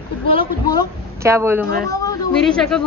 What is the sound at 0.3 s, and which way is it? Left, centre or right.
Speech, centre.